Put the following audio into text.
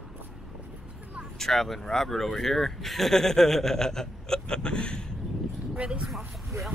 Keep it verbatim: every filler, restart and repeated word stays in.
Traveling Robert over here. Really small wheel.